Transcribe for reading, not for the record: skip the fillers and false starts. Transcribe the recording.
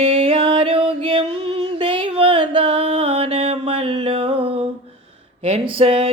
ആരോഗ്യം ദൈവദാനമല്ലോ. എൻ.